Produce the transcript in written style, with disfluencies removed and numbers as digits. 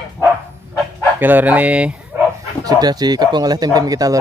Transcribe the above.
Oke lur, ini sudah dikepung oleh tim-tim kita lur.